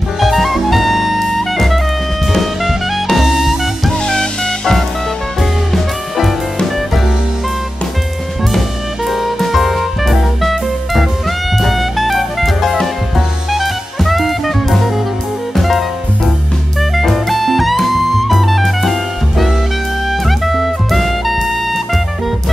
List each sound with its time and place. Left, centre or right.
0.2 s jazz: centre
2.3 s music: centre
4.0 s music: centre
5.4 s music: centre
8.5 s music: centre
13.5 s jazz: centre
15.5 s music: centre
16.9 s music: centre